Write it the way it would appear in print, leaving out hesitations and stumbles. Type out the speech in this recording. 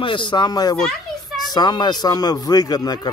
Самое-самое вот, самое-самое выгодная.